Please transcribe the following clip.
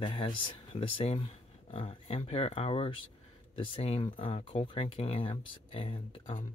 That has the same ampere hours, the same cold cranking amps, and